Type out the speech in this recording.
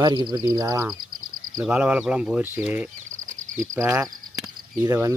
மாதிரி இருக்குது பார்த்தீங்களா? இந்த வளவளப்பெல்லாம் போயிடுச்சு. இப்போ இதை வந்து.